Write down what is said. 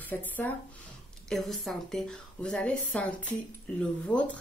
Faites ça et vous sentez, vous allez sentir le vôtre.